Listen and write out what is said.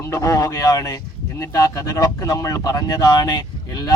കൊണ്ടുപോവുകയാണ്. എന്നിട്ട് ആ കഥകളൊക്കെ നമ്മൾ പറഞ്ഞതാണ്. എല്ലാ